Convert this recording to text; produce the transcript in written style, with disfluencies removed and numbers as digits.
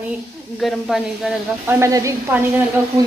गर्म पानी का नलका, और मैंने अभी पानी का नलका खोल।